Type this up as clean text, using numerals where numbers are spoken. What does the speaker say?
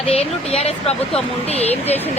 10 ఏళ్ళు టీఆర్ఎస్ ప్రభుత్వం ఉండి ఏం చేసింది?